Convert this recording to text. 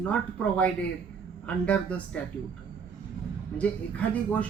Not provided under the statute. म्हणजे एखादी गोष्ट.